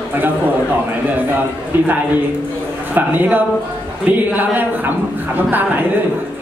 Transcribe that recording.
มันก็ flow ต่อมาเรื่อยแล้วก็ดีไซน์ดี ฝั่งนี้ก็ดีร้านแรกขำขำน้ำตาไหลเลย